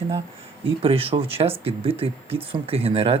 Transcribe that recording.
І прийшов час підбити підсумки генерації.